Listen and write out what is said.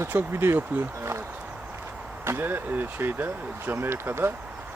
Çok video yapılıyor. Evet. Bir de şeyde Jamaika'da.